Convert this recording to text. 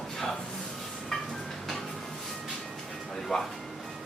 ครับ อะไรดีวะ